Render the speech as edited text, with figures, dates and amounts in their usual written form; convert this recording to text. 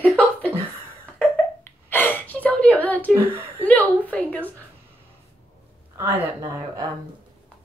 She's holding it with her two little fingers. I don't know.